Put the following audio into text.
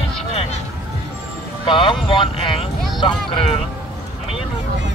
ឆ្ងាញ់ពងមាន់អាំងសងគ្រឿងមាន។